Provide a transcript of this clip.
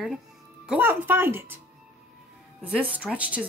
Go out and find it. Ziz stretched his